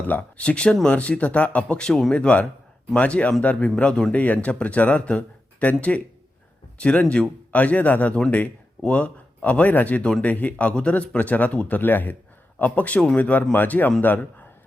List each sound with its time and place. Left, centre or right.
0.1 s speech: left; by 2.1 s centre
2.1 s speech: left
11.8 s a man's voice: left